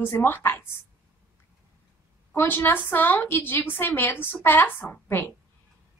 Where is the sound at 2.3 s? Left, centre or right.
Left.